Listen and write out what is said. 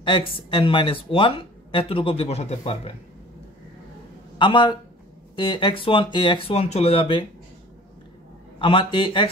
X n minus one এতটুকু অবধি বসাতে পারবেন। আমার এ x one, এ এক্স ওয়ান চলে যাবে, আমার এ এক্স।